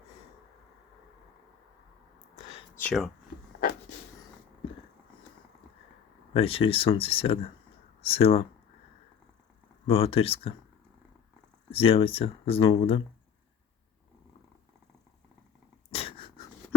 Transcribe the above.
Чо? Ввечері сонце сяде. Сила богатирська з'явиться знову, да?